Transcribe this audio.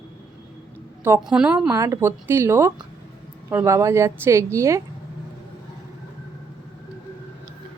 তখনও মাঠ ভর্তি লোক, ওর বাবা যাচ্ছে এগিয়ে।